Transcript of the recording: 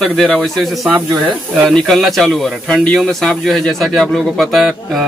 तक दे रहा है वैसे वैसे सांप जो है निकलना चालू हो रहा है। ठंडियों में सांप जो है, जैसा कि आप लोगों को पता है,